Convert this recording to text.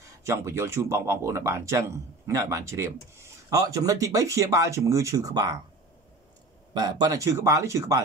ចង់បញ្យល់ជូនបងប្អូនឲ្យបានអញ្ចឹងណា ឲ្យបានជ្រាប។ ចំណុចទី3 ព្យាបាលជំងឺឈឺក្បាល។ បាទ ប៉ុន្តែឈឺក្បាលនេះឈឺក្បាល